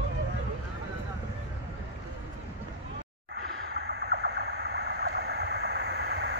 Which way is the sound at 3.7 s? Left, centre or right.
Right.